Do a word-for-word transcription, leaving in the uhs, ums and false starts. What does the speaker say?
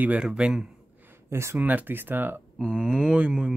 Oliver Benn es un artista muy, muy,